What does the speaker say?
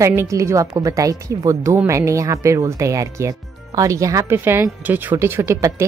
करने के लिए जो आपको बताई थी वो दो मैंने यहाँ पे रोल तैयार किया। और यहाँ पे फ्रेंड्स जो छोटे छोटे पत्ते